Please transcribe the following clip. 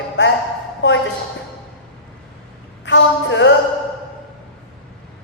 왼발 forward shuffle. 카운트.